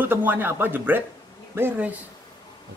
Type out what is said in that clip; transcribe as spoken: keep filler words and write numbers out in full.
Temuannya apa, jebret, beres.